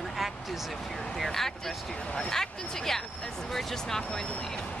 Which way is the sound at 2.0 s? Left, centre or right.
Left.